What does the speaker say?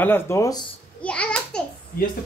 A las 2. Y a las 3. Y este.